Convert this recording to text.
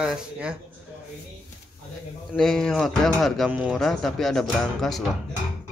Ya. Ini hotel harga murah tapi ada berangkas loh.